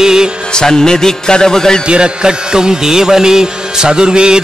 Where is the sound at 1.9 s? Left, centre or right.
Right.